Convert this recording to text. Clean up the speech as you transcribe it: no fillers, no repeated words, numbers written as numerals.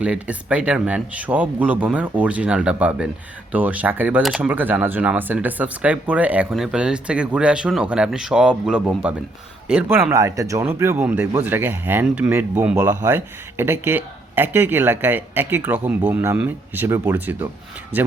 Spiderman সবগুলো বোমের অরিজিনালটা পাবেন। তো শাঁখারি বাজার সম্পর্কে জানার জন্য আমার চ্যানেলটা সাবস্ক্রাইব করে এখনই প্লেলিস্ট থেকে ঘুরে আসুন, ওখানে আপনি সবগুলো বোম পাবেন। এরপর আমরা আরেকটা জনপ্রিয় বোম দেখব, যেটাকে হ্যান্ডমেড বোম বলা হয়। এটাকে এক এক এলাকায় এক এক রকম বোম নাম হিসেবে পরিচিত। যেমন।